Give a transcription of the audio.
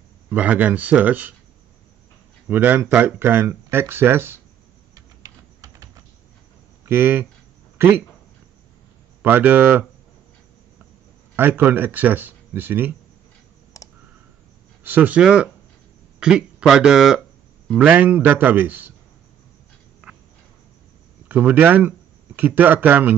Bahagian search, kemudian typekan Access. Okey, klik pada ikon Access di sini. Seterusnya, klik pada blank database. Kemudian kita akan